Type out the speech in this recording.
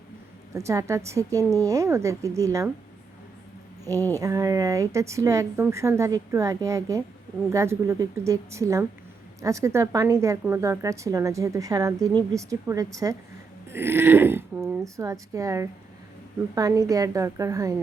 তো চাটা ছেঁকে নিয়ে ওদেরকে দিলাম। এই আর এটা ছিল একদম সন্ধ্যার একটু আগে আগে, গাছগুলোকে একটু দেখছিলাম। আজকে তো আর পানি দেওয়ার কোনো দরকার ছিল না, যেহেতু সারাদিনই বৃষ্টি পড়েছে, সো আজকে আর পানি দেওয়ার দরকার হয়নি।